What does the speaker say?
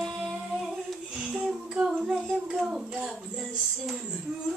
Let him go, let him go, God bless him.